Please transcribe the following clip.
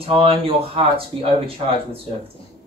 Time your hearts be overcharged with surfeiting.